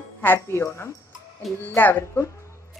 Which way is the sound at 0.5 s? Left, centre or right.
Left.